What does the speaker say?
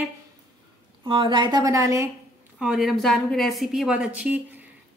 और रायता बना लें। और ये रमज़ानों की रेसिपी बहुत अच्छी।